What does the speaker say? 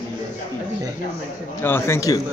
Oh, thank you.